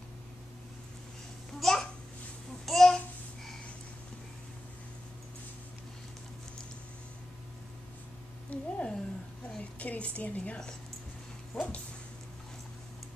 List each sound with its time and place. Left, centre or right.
1.6 s babbling: centre
8.5 s a sound: centre
9.6 s a woman's voice: left
11.5 s dog: centre